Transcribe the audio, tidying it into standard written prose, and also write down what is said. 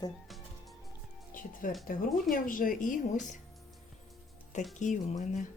4 грудня вже, і ось такий у мене.